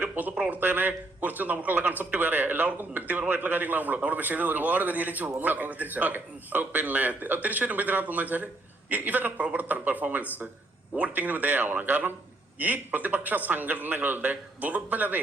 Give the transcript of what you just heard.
ഒരു പൊതുപ്രവർത്തകനെ കുറിച്ച് നമുക്കുള്ള കൺസെപ്റ്റ് വേറെ, എല്ലാവർക്കും വ്യക്തിപരമായിട്ടുള്ള കാര്യങ്ങളാകുമ്പോൾ. നമ്മുടെ വിഷയത്തിൽ ഒരുപാട് വ്യതിചലിച്ചു പോകുന്നു. ഓക്കെ, പിന്നെ തിരിച്ചു വരുമ്പോൾ ഇതിനകത്തെന്ന് വെച്ചാൽ ഇവരുടെ പ്രവർത്തനം, പെർഫോമൻസ് ഓഡിറ്റിങ്ങിന് വിധേയമാവണം. കാരണം ഈ പ്രതിപക്ഷ സംഘടനകളുടെ ദുർബലത.